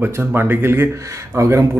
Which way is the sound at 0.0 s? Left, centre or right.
Right.